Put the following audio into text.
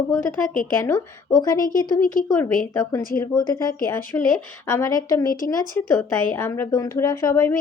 বলতে থাকে, কেন, ওখানে গিয়ে তুমি কি করবে? তখন ঝিল বলতে থাকে, আসলে আমার একটা মিটিং আছে তো, তাই আমরা বন্ধুরা সবাই মিলে।